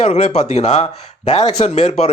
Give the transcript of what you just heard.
அவர்களே பார்த்தீங்கன்னா டைரக்ஷன் மேற்பார்வை.